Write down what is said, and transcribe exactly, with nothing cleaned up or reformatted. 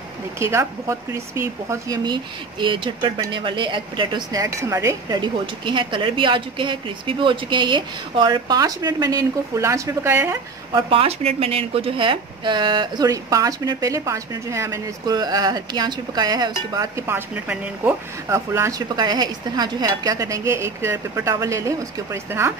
देखिएगा बहुत क्रिस्पी, बहुत यमी ये झटपट बनने वाले egg potato snacks हमारे रेडी हो चुके हैं। कलर भी आ चुके हैं, क्रिस्पी भी हो चुके हैं ये। और पाँच मिनट मैंने इनको फुल आंच पे पकाया है और पाँच मिनट मैंने इनको जो है सॉरी पाँच मिनट पहले पाँच मिनट जो है मैंने इसको हल्की आंच पे पकाया है। उसके बाद के पाँच मिनट मैंने इनको फुल आंच पे पकाया है। इस तरह जो है आप क्या करेंगे, एक पेपर टॉवल ले लें, उसके ऊपर इस तरह।